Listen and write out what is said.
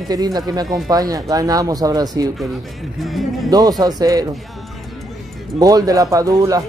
Linda que me acompaña, ganamos a Brasil, querido. 2-0. Gol de Lapadula.